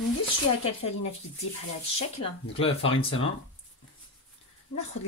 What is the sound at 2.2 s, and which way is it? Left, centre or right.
Speech, centre.